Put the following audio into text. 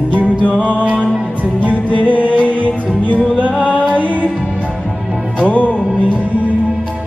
New dawn, it's a new day, it's a new life for me.